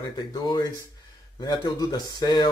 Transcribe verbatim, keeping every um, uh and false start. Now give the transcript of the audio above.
quarenta e dois, né? Tem o Duda Cel.